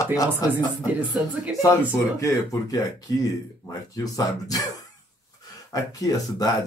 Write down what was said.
Tem umas coisinhas interessantes aqui mesmo. Sabe por quê? Porque aqui, Marquinhos sabe, aqui a cidade.